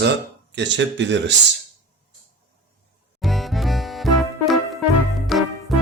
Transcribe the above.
Geçebiliriz.